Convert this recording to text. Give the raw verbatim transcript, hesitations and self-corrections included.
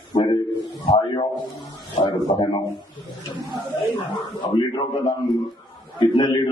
मेरे भाइयों और बहनों, अब लीडरों का नाम, कितने लीडर।